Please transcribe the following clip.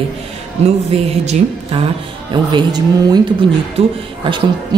No verde, tá? É um verde muito bonito. Acho que é um